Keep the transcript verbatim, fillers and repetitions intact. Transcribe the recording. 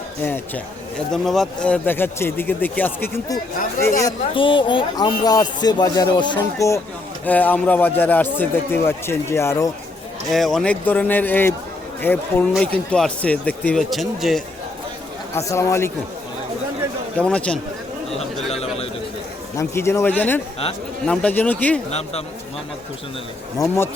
হ্যাঁ, আচ্ছা, এ, ধন্যবাদ। এ, দেখাচ্ছে এদিকে দেখি আজকে কিন্তু এ- এত ও- আমরা আসছে বাজারে, অসংখ্য এ, আমরা বাজারে আসছে, দেখতে পাচ্ছেন যে আরও অনেক ধরনের এই এই পণ্যই কিন্তু আসছে, দেখতেই পাচ্ছেন যে। আসসালামু আলাইকুম, কেমন আছেন? আলহামদুলিল্লাহ, ভালোই রয়েছে। নাম কি যেন ভাই জানেন? হ্যাঁ, নামটা যেন কি? নামটা মোহাম্মদ হোসেন আলী। মোহাম্মদ।